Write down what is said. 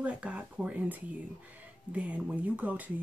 Let God pour into you, then when you go to